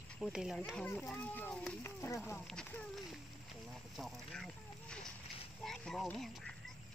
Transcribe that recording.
អូតែឡើងធំ។ ចោះ។